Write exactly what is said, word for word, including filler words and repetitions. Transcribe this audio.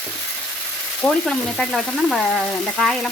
கோழி குழம்பு மெத்தடில் வச்சோம்னா நம்ம இந்த காயெல்லாம்.